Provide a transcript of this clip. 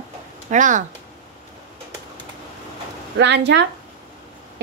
णा। Ranjha.